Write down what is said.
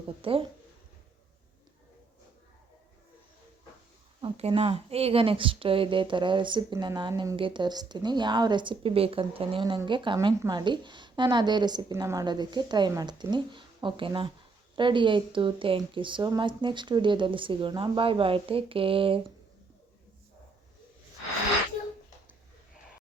ಆಗುತ್ತೆ. ಓಕೆನಾ? ಈಗ ನೆಕ್ಸ್ಟ್ ಇದೇ ಥರ ರೆಸಿಪಿನ ನಾನು ನಿಮಗೆ ತೋರಿಸ್ತೀನಿ. ಯಾವ ರೆಸಿಪಿ ಬೇಕಂತ ನೀವು ನನಗೆ ಕಮೆಂಟ್ ಮಾಡಿ, ನಾನು ಅದೇ ರೆಸಿಪಿನ ಮಾಡೋದಕ್ಕೆ ಟ್ರೈ ಮಾಡ್ತೀನಿ. ಓಕೆನಾ? ರೆಡಿ ಆಯಿತು. Thank you so much. Next ವಿಡಿಯೋದಲ್ಲಿ ಸಿಗೋಣ. Bye bye, take care.